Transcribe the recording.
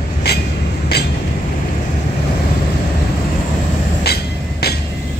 (no speech)